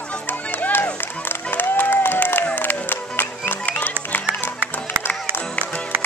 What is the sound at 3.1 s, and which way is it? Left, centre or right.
Music, left.